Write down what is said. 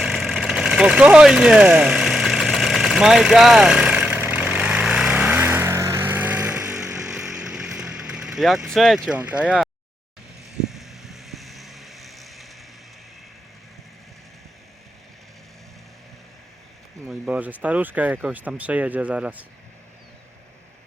Spokojnie! My God! Jak przeciąg, a ja... Mój Boże, staruszka jakoś tam przejedzie zaraz.